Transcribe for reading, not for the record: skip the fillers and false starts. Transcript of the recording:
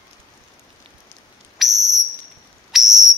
(no speech)